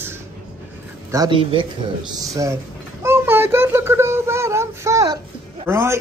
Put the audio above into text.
Daddy Vickers said, oh my God, look at all that, I'm fat. Right.